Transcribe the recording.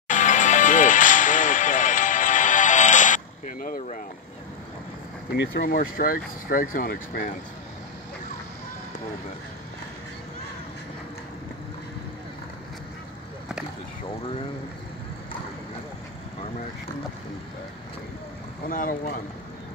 Good. 4 out of 5. Okay, another round. When you throw more strikes, the strike zone expands a little bit. Keep the shoulder in. Arm action comes back. 1 out of 1.